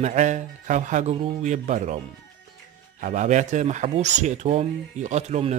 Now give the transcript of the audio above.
ካብ ሃገሩ የባርሮም፣ ኣብ ኣብያተ ማሕቡስ የእትዎም፣ ይቐትሎም።